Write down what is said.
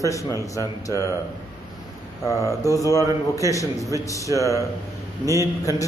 Professionals and those who are in vocations which need continuous.